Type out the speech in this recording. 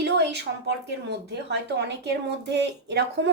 এই সম্পর্কের মধ্যে, হয়তো অনেকের মধ্যে এরকমও।